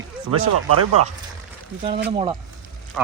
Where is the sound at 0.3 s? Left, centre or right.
Right.